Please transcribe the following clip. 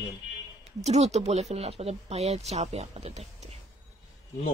দ্রুত বলে ফেলুন, আপনাদের ভাইয়া যাবে আপনাদের দেখতে।